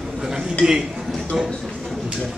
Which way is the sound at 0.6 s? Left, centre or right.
Centre.